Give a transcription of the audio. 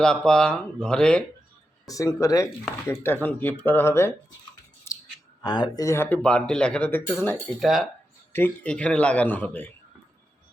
আপা ঘরে সিং করে কেকটা এখন গিফট করা হবে। আর এই যে হ্যাপি বার্থডে লেখাটা দেখতেছে না, এটা ঠিক এখানে লাগানো হবে।